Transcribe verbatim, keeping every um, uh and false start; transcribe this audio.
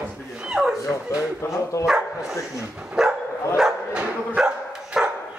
Vidět. Jo, to je, to bylo tohle moc pěkný. Ale je to trošku.